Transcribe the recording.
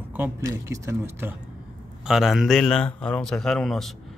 Acople, aquí está nuestra arandela. Ahora vamos a dejar unos